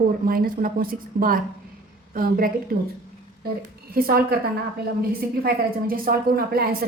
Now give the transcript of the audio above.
Four minus one upon six bar bracket close. तर हे solve करताना आपल्याला, म्हणजे हे सिम्प्लिफाय करायचं, म्हणजे सॉल्व करून आपल्याला आन्सर.